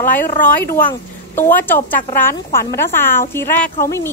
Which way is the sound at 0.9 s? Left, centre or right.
Centre.